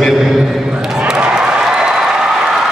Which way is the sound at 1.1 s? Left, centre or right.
Centre.